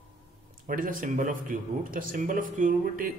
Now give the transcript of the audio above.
What is the symbol of cube root? The symbol of cube root